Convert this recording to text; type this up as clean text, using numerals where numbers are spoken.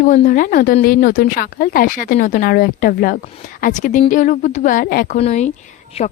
বন্ধুরা, নতুন দিন নতুন সকাল, তার সাথে নতুন আরও একটা ভ্লগ। আজকের দিনটি হলো বুধবার। এখন ওই